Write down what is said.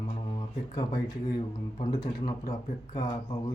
మనం ఆ పిక్క బయటికి పండు తింటున్నప్పుడు ఆ పిక్క.